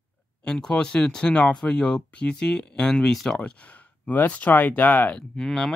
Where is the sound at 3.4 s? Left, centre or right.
Left.